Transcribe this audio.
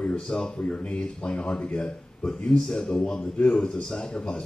Yourself, for your needs, playing hard to get. But you said the one to do is to sacrifice.